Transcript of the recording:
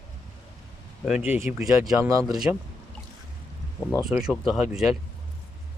Önce ekip güzel canlandıracağım. Ondan sonra çok daha güzel.